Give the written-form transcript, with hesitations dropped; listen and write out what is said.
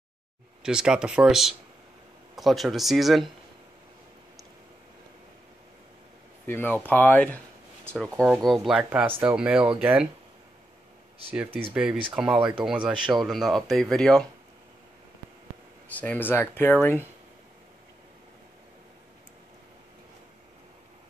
Just got the first clutch of the season. Female pied to the Coral Glow Black Pastel male again. See if these babies come out like the ones I showed in the update video. Same exact pairing.